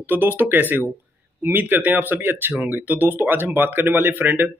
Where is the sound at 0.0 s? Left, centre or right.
Right.